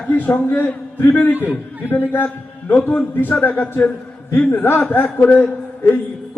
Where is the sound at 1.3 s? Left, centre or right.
Right.